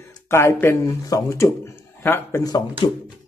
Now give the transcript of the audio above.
กลายเป็น2จุดฮะเป็น2จุด